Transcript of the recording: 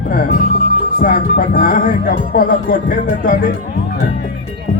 สร้างปัญหาให้กับมรกตเพชรในตอนนี้